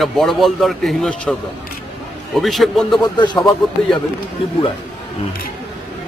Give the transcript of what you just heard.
বড় বল দল, একটা হিংস্র দল। অভিষেক বন্দ্যোপাধ্যায় সভা করতে যাবেন ত্রিপুরায়।